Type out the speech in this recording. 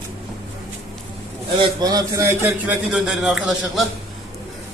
Evet, bana bir tane heykel küveti gönderin arkadaşlar.